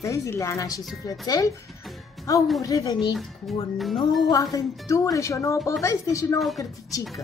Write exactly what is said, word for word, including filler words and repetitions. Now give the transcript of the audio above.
Ileana și Sufletel au revenit cu o nouă aventură și o nouă poveste și o nouă cărticică.